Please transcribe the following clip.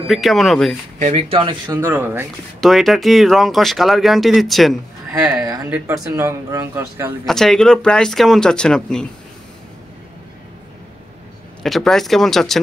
Fabric কেমন হবে? ফেব্রিকটা অনেক সুন্দর হবে ভাই। তো এটা কি রং কস কালার গ্যারান্টি দিচ্ছেন? হ্যাঁ, 100% রং কস কালার। আচ্ছা, এগুলোর প্রাইস কেমন চাচ্ছেন আপনি? এটা প্রাইস কেমন চাচ্ছেন?